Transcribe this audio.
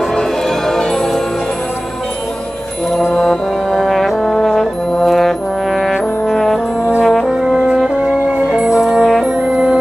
(no speech)